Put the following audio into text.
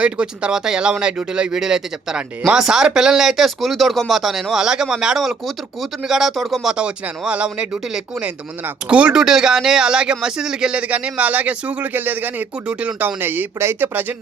బయటకు వచ్చిన తర్వాత ఎలా ఉన్నాయి డ్యూటీలో ఈ వీడియోలో అయితే చెప్తారండి. మా సార్ పిల్లల్ని అయితే స్కూల్ తోడుకొని పోతా నేను. అలాగే మా మేడం వాళ్ళ కూతురుని కూడా తోడుకొని పోతా వచ్చినాను. అలా ఉన్నాయి డ్యూటీలు ఎక్కువ ఉన్నాయి ఇంత ముందు నాకు. స్కూల్ డ్యూటీలు కానీ, అలాగే మసీదులకు వెళ్ళేది కానీ, అలాగే సూగులకు వెళ్ళేది కానీ ఎక్కువ డ్యూటీలు ఉంటా ఉన్నాయి. ఇప్పుడైతే ప్రజెంట్.